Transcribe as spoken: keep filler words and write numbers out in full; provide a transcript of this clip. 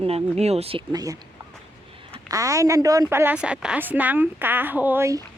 Ng music na yan. Ay, nandoon pala sa taas ng kahoy.